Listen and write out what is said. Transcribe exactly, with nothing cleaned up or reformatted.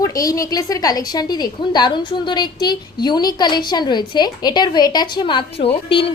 এই নেকলেসের কালেকশনটি দেখুন, দারুণ সুন্দর একটি ইউনিক কালেকশন রয়েছে। এটার ওয়েট আছে মাত্র তিন।